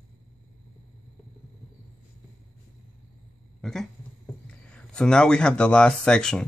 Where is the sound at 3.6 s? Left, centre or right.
Centre.